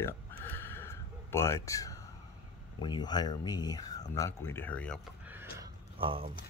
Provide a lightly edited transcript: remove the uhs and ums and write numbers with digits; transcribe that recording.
But when you hire me, I'm not going to hurry up.